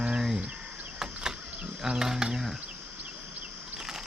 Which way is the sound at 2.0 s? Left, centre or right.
Centre.